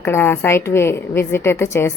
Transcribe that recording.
అక్కడ site visit అయితే చేస్తాం.